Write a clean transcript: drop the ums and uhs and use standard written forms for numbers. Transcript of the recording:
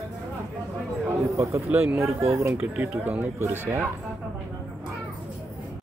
இது பக்கத்தில் இன்னொரு கோபுரம் கட்டிகிட்டு இருக்காங்க பெருசாக.